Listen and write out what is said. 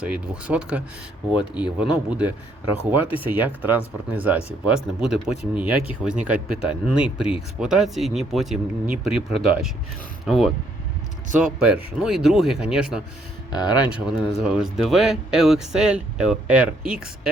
І 200, от, і воно буде рахуватися як транспортний засіб. У вас не буде потім ніяких возникати питань ні при експлуатації, ні потім, ні при продажі. От. Це перше. Ну і друге, звісно, раніше вони називались DV, LXL, RXL.